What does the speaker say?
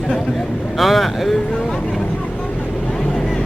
เอาละเออ